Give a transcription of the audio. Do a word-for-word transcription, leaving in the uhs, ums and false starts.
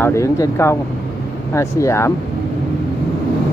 Tàu điện trên không a xê giảm.